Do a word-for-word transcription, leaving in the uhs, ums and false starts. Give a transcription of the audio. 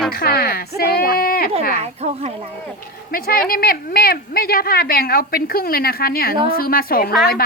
ค่ะแซ่บ ค่ะ ได้หลายเขาให้หลายแต่ ไม่ใช่นี่แม่แม่แม่ย่าพาแบ่งเอาเป็นครึ่งเลยนะคะ เนี่ยหนูซื้อมาสองร้อยบาท.